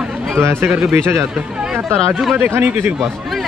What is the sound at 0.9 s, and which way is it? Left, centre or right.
Speech, right.